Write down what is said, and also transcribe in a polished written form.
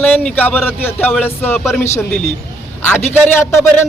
यांनी का बरं त्यावेळेस परमिशन दिली? अधिकारी आतापर्यंत.